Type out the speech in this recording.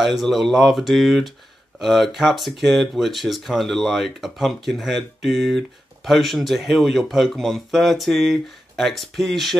There's a little lava dude. Capsakid, which is kind of like a pumpkin head dude. Potion to heal your Pokemon 30. XP.